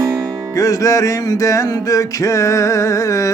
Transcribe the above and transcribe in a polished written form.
Gözlerimden döker.